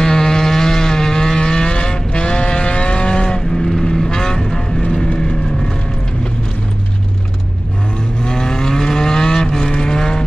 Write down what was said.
(no speech)